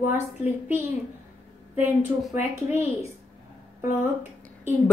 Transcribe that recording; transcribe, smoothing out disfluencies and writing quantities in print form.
Was sleeping when two burglars broke into.